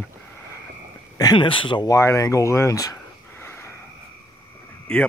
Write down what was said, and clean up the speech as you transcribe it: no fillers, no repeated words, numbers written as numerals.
And this is a wide angle lens. Yep.